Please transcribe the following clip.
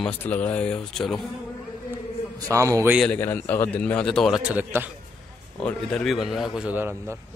मस्त लग रहा है। चलो शाम हो गई है, लेकिन अगर दिन में आते तो और अच्छा दिखता। और इधर भी बन रहा है कुछ उधर अंदर।